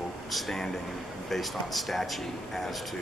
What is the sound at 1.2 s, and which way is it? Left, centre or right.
A man's voice, centre.